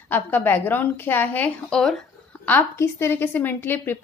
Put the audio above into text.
आपका बैकग्राउंड क्या है और आप किस तरीके से मेंटली।